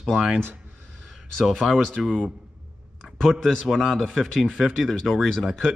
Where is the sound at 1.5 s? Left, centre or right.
Centre.